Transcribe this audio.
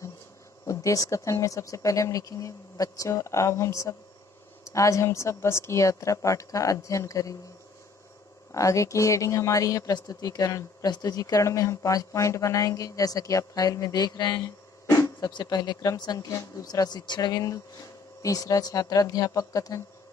उद्देश्य कथन में सबसे पहले हम लिखेंगे, बच्चों आज हम सब बस की यात्रा पाठ का अध्ययन करेंगे। आगे की हेडिंग हमारी है प्रस्तुतिकरण। प्रस्तुतिकरण में हम 5 पॉइंट बनाएंगे, जैसा कि आप फाइल में देख रहे हैं। सबसे पहले क्रम संख्या, दूसरा शिक्षण बिंदु, तीसरा छात्राध्यापक कथन,